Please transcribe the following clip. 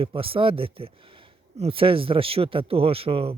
Посадите, ну, це з расчёта того, що.